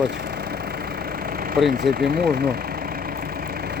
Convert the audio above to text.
В принципі, можна.